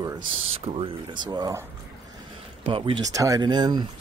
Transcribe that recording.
Is screwed as well. But we just tied it in.